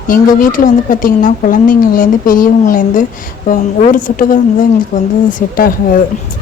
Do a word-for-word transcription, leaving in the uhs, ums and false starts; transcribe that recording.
எங்கள் வீட்டில் வந்து பார்த்திங்கன்னா குழந்தைங்கள்லேருந்து பெரியவங்கலேருந்து ஒரு தொட்டுக்க வந்து எங்களுக்கு வந்து செட் ஆகாது.